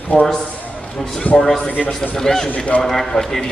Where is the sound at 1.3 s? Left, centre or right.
Left.